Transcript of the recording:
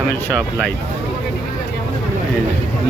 সব লাইভ।